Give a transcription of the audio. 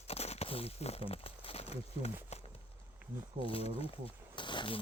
Це висить там костюм ниткового руху. Він.